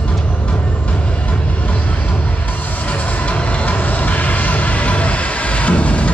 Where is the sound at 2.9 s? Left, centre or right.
Left.